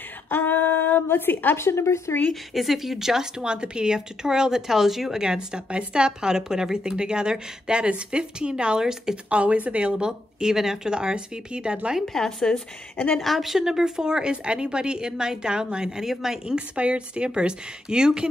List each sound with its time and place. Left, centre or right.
0.3 s a sound: left
1.0 s a woman's voice: left
2.5 s a woman's voice: centre
9.3 s a woman's voice: right; by 10.9 s centre
10.9 s a woman's voice: right
12.1 s speech: centre
12.9 s speech: left
13.2 s speech: centre
13.7 s a woman's voice: centre
16.5 s a woman's voice: right